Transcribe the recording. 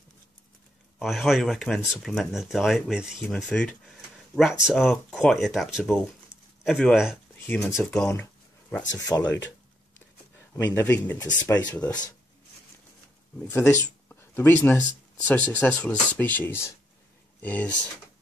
I highly recommend supplementing the diet with human food. Rats are quite adaptable. Everywhere humans have gone, rats have followed. I mean, they've even been to space with us. I mean, for this, the reason they're so successful as a species is